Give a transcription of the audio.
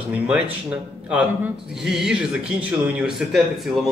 Німеччина, а її ж закінчили університети ці.